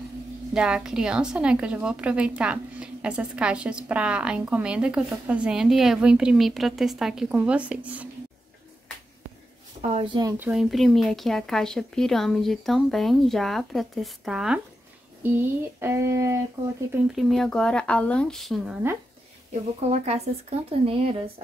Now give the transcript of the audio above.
Da criança, né, que eu já vou aproveitar essas caixas pra a encomenda que eu tô fazendo e aí eu vou imprimir pra testar aqui com vocês. Ó, gente, eu imprimi aqui a caixa pirâmide também já pra testar e coloquei pra imprimir agora a lanchinho, né? Eu vou colocar essas cantoneiras.